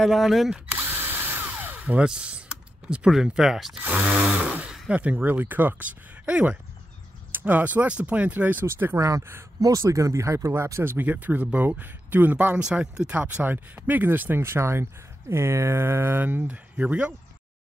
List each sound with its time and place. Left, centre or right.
0.0 s speech: centre
0.7 s drill: right
1.6 s speech: right; by 3.7 s centre
3.7 s speech: right
4.4 s blender: centre
4.8 s speech: centre
8.6 s speech: right; by 13.3 s centre
13.4 s speech: right